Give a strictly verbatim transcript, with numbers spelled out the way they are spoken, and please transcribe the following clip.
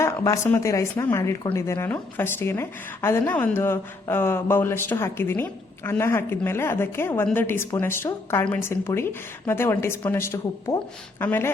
ಬಾಸುಮತಿ ರೈಸ್ನ ಮಾಡಿಟ್ಕೊಂಡಿದ್ದೆ ನಾನು ಫಸ್ಟಿಗೆ. ಅದನ್ನು ಒಂದು ಬೌಲಷ್ಟು ಹಾಕಿದ್ದೀನಿ. ಅನ್ನ ಹಾಕಿದ ಮೇಲೆ ಅದಕ್ಕೆ ಒಂದು ಟೀ ಸ್ಪೂನಷ್ಟು ಕಾಳು ಮೆಣಸಿನ ಪುಡಿ ಮತ್ತು ಒಂದು ಟೀ ಸ್ಪೂನಷ್ಟು ಉಪ್ಪು, ಆಮೇಲೆ.